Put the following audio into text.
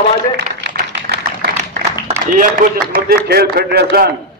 GN Buch स्मृति खेल federation.